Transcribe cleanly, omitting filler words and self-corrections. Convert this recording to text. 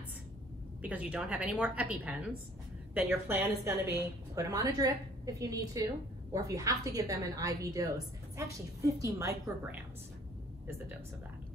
Because you don't have any more EpiPens, then your plan is going to be put them on a drip if you need to, or if you have to give them an IV dose, it's actually 50 micrograms is the dose of that.